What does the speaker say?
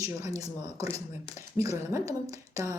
Організм корисними мікроелементами та